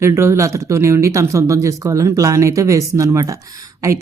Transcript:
2 రోజులు అతడితోనే ఉండి తను సొంతం చేసుకోవాలని ప్లాన్ అయితే వేస్తుందనమాట. అయితే.